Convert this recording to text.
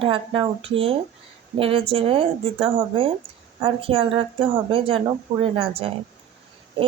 ঢাকনা উঠিয়ে নেড়ে চেড়ে দিতে হবে আর খেয়াল রাখতে হবে যেন পুড়ে না যায়।